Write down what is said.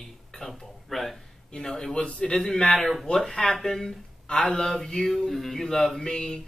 Couple. Right. You know, it doesn't matter what happened. I love you, you love me.